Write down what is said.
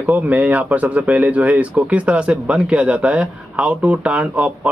देखो मैं यहाँ पर सबसे पहले जो है इसको किस तरह से बंद किया जाता है, how to turn off.